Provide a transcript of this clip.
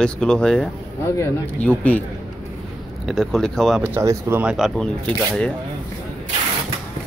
40 kilo है ये। आ गया ना। यूपी, ये देखो लिखा हुआ है यहाँ पे 40 kilo my cartoon UP का है ये।